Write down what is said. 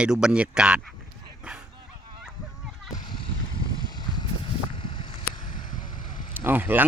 ให้ดูบรรยากาศ เอาหลัง